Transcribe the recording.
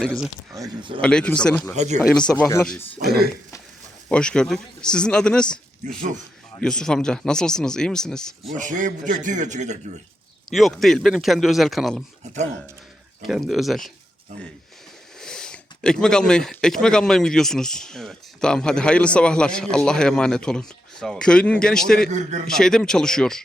Ne güzel. Aleykümselam. Aleykümselam. Hacı. Hayırlı sabahlar. Eyvallah. Hoş gördük. Sizin adınız? Yusuf. Yusuf amca. Nasılsınız? İyi misiniz? Bu şey Bucak TV'ye çıkacak gibi. Yok değil. Benim kendi özel kanalım. Ha, tamam. Kendi özel. Ekmek almaya mı gidiyorsunuz? Evet. Tamam, hadi hayırlı sabahlar. Allah'a emanet olun. Sağ olun. Köyün gençleri şeyde mi çalışıyor?